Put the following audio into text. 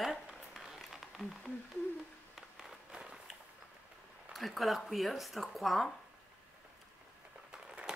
Eccola qui, sta qua.